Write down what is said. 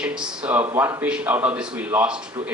One patient out of this we lost to